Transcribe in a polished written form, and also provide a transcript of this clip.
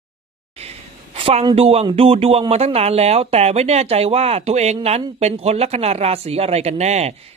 ฟังดวงดูดวงมาตั้งนานแล้ว แต่ไม่แน่ใจว่าตัวเองนั้นเป็นคนลัคนาราศีอะไรกันแน่